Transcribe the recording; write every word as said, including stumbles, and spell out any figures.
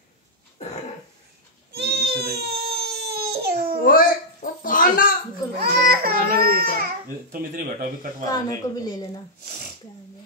इसे देख। ओए वो काना काना भी देख रहा है। तुम इधर ही बैठो, अभी कटवा काना को भी ले लेना।